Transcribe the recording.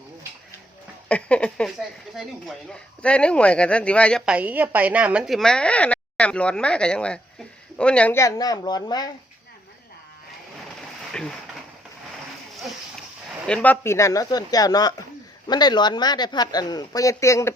ไปใส่ในห้วยเนาะ ใส่ในห้วยกันซั่นสิว่าอย่าไปอย่าไปน้ำมันสิมาน้ำร้อนมากก็ยังว่าโอ้ยยังย่านน้ำร้อนมา เห็นบ่ปีนั้นเนาะส่วนเจ้าเนาะ มันได้ร้อนมาได้พัดอันพญาเตียง